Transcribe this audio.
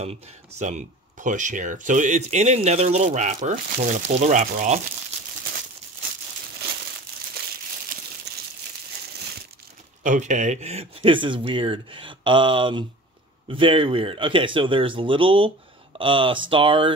Some push here. So it's in another little wrapper. We're going to pull the wrapper off. Okay, this is weird. Very weird. Okay, so there's little star.